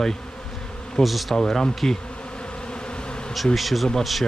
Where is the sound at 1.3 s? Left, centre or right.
Centre.